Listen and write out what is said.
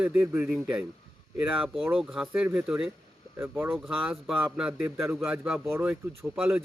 এদের breeding time. এরা বড় ঘাসের ভেতরে, বড় ঘাস বা আপনার দেবদারু গাছ বা বড় একটু ঝোপালো।